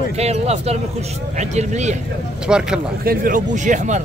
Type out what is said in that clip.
كاين الله أفضل من كلشي، عندي المليح. تبارك الله. وكنبيعوا بوجي أحمر.